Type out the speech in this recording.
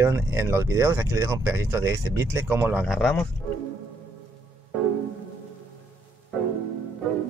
En los videos, aquí les dejo un pedacito de este beetle, cómo lo agarramos.